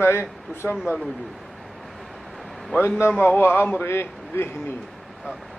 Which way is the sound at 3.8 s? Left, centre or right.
Left.